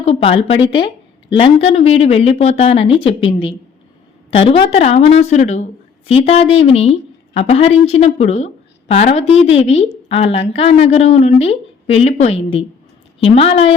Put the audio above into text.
పాల్పడితే లంకను వీడి వెళ్ళిపోతానని చెప్పింది. తరువాత రావణాసురుడు సీతాదేవిని అపహరించినప్పుడు పార్వతీదేవి ఆ లంకా నగరం నుండి వెళ్ళిపోయింది. హిమాలయ.